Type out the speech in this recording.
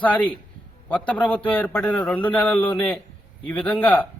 సారి కొత్త ప్రభుత్వం ఏర్పడిన 2 నెలల్లోనే ఈ విధంగా.